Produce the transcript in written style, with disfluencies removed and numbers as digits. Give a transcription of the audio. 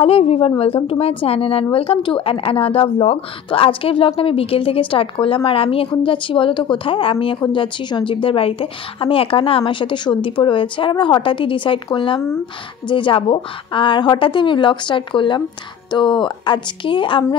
Hello everyone, welcome to my channel and welcome to another vlog. তো আজকের ভ্লগটা আমি বিকেল থেকে স্টার্ট করলাম। আর আমি এখন যাচ্ছি বলো তো কোথায়? আমি এখন যাচ্ছি সঞ্জীবদের বাড়িতে। আমি একা না, আমার সাথে সন্দীপও রয়েছে। আর আমরা হঠাৎই ডিসাইড করলাম যে যাব, আর হঠাৎই আমি ভ্লগ স্টার্ট করলাম। তো আজকে আমরা